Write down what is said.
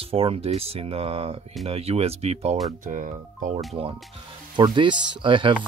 Transform this in a USB powered one. For this I have